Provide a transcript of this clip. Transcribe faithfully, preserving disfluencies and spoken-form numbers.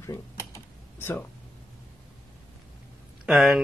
So and.